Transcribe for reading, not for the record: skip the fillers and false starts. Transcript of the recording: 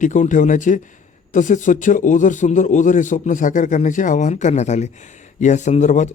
टिकवून ठेवण्याचे तसेच स्वच्छ ओझर सुंदर ओझर हे स्वप्न साकार करण्याचे आवाहन करण्यात आले. या संदर्भात.